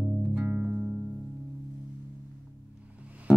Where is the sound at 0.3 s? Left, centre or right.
Right.